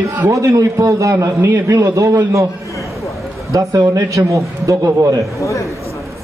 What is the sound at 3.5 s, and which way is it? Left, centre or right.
A man's voice, right.